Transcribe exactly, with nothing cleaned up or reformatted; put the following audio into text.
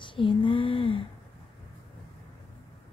지은아.